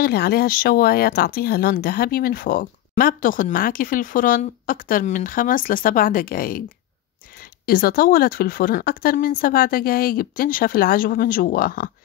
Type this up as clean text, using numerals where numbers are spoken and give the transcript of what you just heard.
شغلي عليها الشواية تعطيها لون ذهبي من فوق. ما بتاخد معاكي في الفرن أكتر من 5 ل7 دقايق. إذا طولت في الفرن أكتر من 7 دقايق بتنشف العجوة من جواها.